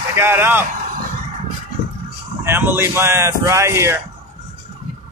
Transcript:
They got out. And I'm gonna leave my ass right here.